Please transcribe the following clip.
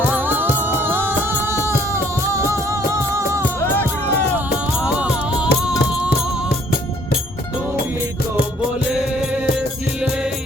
তুমি তো বলেছিলে।